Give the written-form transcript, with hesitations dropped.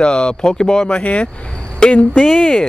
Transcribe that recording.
The Pokeball in my hand, and then